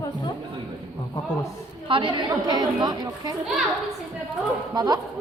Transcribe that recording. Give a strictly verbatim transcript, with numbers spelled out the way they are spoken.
어, 꽉 뽑았어. 다리를 이렇게 했나? 이렇게? 맞아?